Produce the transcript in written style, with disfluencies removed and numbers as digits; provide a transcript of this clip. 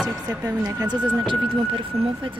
Opcja pełny ekran. Co to znaczy widmo perfumowe? To